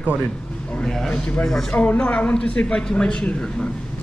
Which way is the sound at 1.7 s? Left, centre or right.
Left.